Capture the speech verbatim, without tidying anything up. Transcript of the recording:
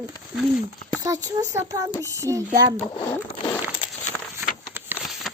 Saçma sapan bir şey. Ben bakayım.